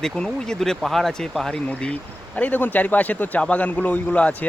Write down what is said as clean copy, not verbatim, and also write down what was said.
দেখুন ওই যে দূরে পাহাড় আছে, পাহাড়ি নদী, আর এই দেখুন চারিপাশে তো চা বাগানগুলো ওইগুলো আছে।